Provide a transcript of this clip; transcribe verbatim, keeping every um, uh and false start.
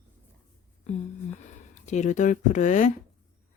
음, 이제 루돌프를.